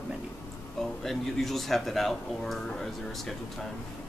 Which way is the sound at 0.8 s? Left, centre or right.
Centre.